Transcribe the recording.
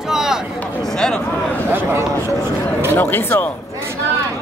No quiso.